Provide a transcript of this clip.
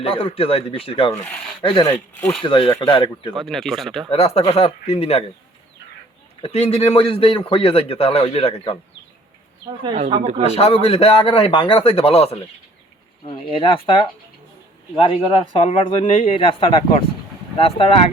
পাথর উঠতে যায় বৃষ্টির কারণে। এই যে নাই উঠতে যায়, একটা ডাইরেক্ট উঠতে যায়। কদিন আগে করছে এটা? রাস্তা কথা আর 3 দিন আগে। 3 দিনের মধ্যে যদি এরকম খইয়ে যায় তাহলে ওই রাখে কারণ স্বাভাবিক হইলে তাই আগের রাহি ভাঙ্গা রাস্তাই তো ভালো আসলে। এই রাস্তা গাড়ি ঘোড়ার চলবার জন্যই এই রাস্তাটা করছে। রাস্তাটা আগে।